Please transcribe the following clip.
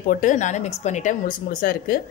போட்டு நான் மிக்ஸ் பண்ணிட்டேன். முழுசு முழுசாக இருக்குது.